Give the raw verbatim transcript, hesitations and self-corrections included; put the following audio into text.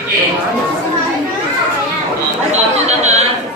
Okay. Oh, ito naman.